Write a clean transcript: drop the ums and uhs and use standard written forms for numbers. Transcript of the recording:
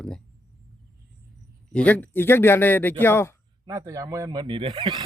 อีกจักเดือนได้เกี่ยว น่าจะยังบ่แม่นเหมือนนี่เด้